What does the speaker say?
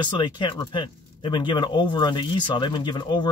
So they can't repent. They've been given over unto Esau. They've been given over.